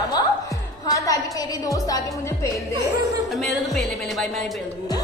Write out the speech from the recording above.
हाँ, ताकि मेरी दोस्त आके मुझे पेल दे। और मेरे तो पहले पहले भाई मैं ही पेल दूंगी।